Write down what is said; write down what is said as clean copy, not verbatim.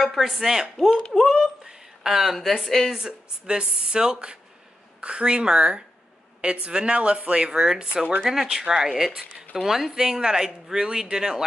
0%. Whoop, whoop. This is the Silkcreamer. It's vanilla flavored, so we're gonna try it. The one thing that I really didn't